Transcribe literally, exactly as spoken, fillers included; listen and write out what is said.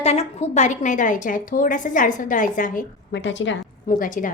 त्यांना खूप बारीक नाही दळायचे आहे, थोडासा जाडसर दळायचं आहे. मठाची डाळ, मुगाची डाळ.